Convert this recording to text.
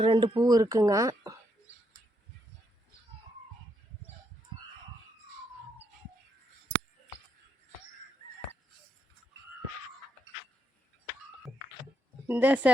ரெண்டு பூ இருக்குங்க. இந்த.